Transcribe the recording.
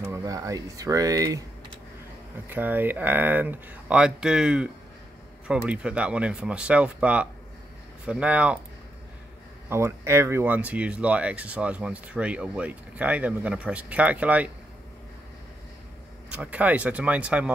I'm about 83. Okay, and I do probably put that one in for myself, but for now, I want everyone to use light exercise ones 3 a week. Okay, then we're going to press calculate. Okay, so to maintain my